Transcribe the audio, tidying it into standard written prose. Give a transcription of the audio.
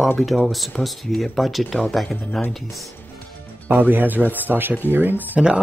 Barbie doll was supposed to be a budget doll back in the 90s. Barbie has red star-shaped earrings, and her